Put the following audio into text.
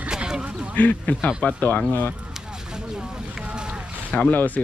ลาบปลาตองเหรอ ถามเราซื้อ